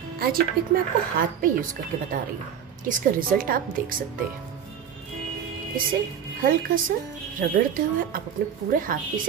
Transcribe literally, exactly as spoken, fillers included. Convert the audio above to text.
आज एक पिक मैं आपको हाथ पे यूज़ करके बता रही हूँ कि इसका रिजल्ट आप देख सकते हैं। इसे हल्का सा रगड़ते हुए आप अपने पूरे हाथ पे इसे।